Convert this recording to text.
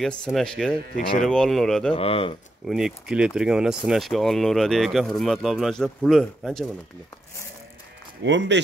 Sinashga tekshirib olinaveradi. Ha. 12 litrga mana sinashga olinaveradi ekan, hurmatli obunachilar. Puli qancha buni puli? 15.